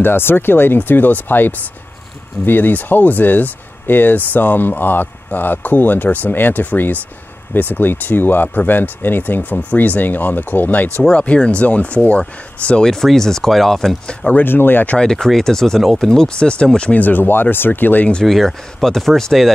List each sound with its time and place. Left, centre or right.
0.0 s speech: left
11.0 s speech: left
12.8 s speech: centre
14.3 s speech: left
15.0 s speech: centre
15.8 s speech: centre
16.1 s speech: centre
16.9 s speech: left
18.2 s speech: centre